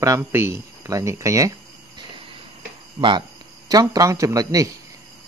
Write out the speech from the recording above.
កន្លែងនេះឃើញទេបាទចង់ត្រង់ចំណុចនេះ។